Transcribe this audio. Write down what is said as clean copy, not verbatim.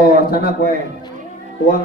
Canak we. Tuang.